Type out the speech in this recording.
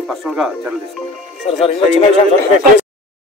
పర్సనల్గా చర్యలు తీసుకుంటాం. సార్, ఇంకో చిన్న విషయం సార్.